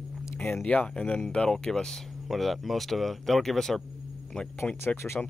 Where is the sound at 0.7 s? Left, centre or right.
Left.